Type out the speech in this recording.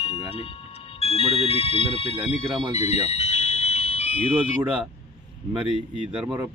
కానీ గుమ్మడివెల్లి, కుందనపల్లి అన్ని గ్రామాలు తిరిగాం. ఈరోజు కూడా మరి ఈ ధర్మరావు.